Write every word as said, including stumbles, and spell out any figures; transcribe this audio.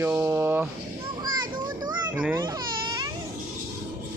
อยู่ หนูขอดูด้วยหนู นี่ ไม่เห็น